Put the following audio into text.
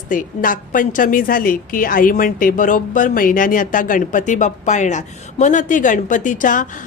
नागपंचमी झाली की आई म्हणते बरोबर महिन्याने आता गणपती बाप्पा येणार, मग ना ती गणपतीच्या.